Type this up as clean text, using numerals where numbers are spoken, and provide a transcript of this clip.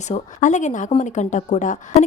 అలాగే నాగమణికంఠ కూడా.